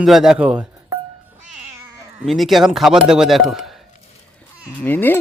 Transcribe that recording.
বন্ধুরা দেখো, মিনিকে এখন খাবার দেবো। দেখো মিনি।